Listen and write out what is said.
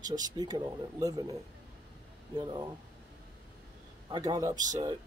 Just speaking on it, living it, you know. I got upset.